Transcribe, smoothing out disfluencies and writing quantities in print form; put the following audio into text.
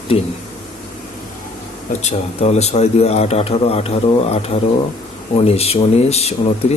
আচ্ছা, তাহলে 6 2 8 18 18 18 19 19 29।